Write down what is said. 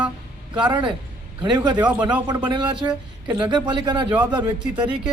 કારણે ઘણી વખત એવા બનાવ પણ બનેલા છે કે નગરપાલિકાના જવાબદાર વ્યક્તિ તરીકે.